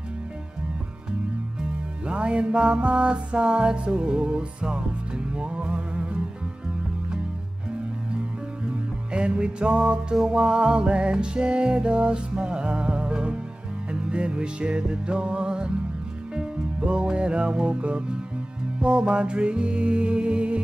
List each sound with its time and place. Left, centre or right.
1.6 s music: right
9.1 s music: right